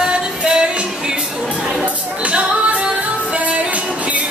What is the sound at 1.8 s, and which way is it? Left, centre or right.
Music, right.